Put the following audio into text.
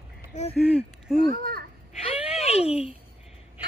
Hi!